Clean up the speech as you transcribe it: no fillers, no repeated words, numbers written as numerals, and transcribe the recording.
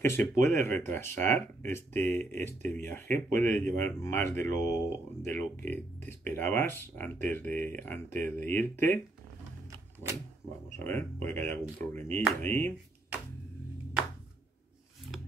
Que se puede retrasar este viaje, puede llevar más de lo que te esperabas antes de irte. Bueno, vamos a ver, puede que haya algún problemilla ahí.